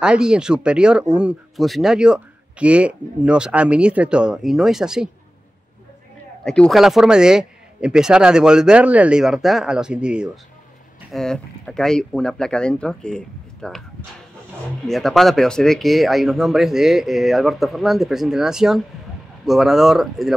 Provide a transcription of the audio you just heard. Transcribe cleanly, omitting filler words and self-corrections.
Alguien superior, un funcionario que nos administre todo. Y no es así. Hay que buscar la forma de empezar a devolverle la libertad a los individuos. Acá hay una placa dentro que está media tapada, pero se ve que hay unos nombres de Alberto Fernández, presidente de la Nación, gobernador de la